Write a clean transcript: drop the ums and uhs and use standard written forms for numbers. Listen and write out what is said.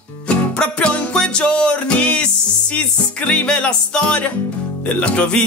Proprio in quei giorni si scrive la storia della tua vita.